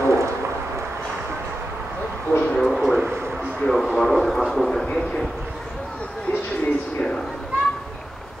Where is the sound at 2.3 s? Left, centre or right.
Centre.